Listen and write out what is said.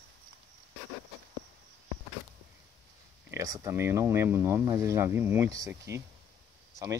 Essa também eu não lembro o nome, mas eu já vi muito isso aqui. Somente.